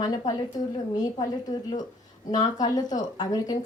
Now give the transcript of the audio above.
మన పల్లెటూర్లు, మీ పల్లెటూర్లు నా కళ్ళతో అమెరికన్.